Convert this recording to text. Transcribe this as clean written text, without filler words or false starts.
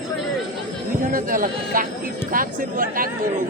দুইজনে তো কাক কি কাক সিলভার কাক ধরবো।